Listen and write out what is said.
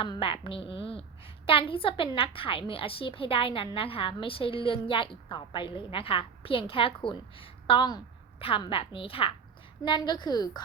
ำแบบนี้ การที่จะเป็นนักขายมืออาชีพให้ได้นั้นนะคะ ไม่ใช่เรื่องยากอีกต่อไปเลยนะคะ เพียงแค่คุณต้องทำแบบนี้ค่ะ นั่นก็คือ